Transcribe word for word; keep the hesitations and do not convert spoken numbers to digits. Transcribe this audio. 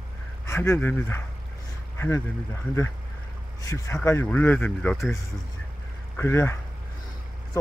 하면 됩니다. 하면 됩니다. 근데 십사까지 올려야 됩니다. 어떻게 해서든지. 그래야.